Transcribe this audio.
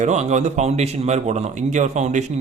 அங்கே வந்து ஃபவுண்டேஷன் மாதிரி போடணும். இங்கே ஒரு ஃபவுண்டேஷன்.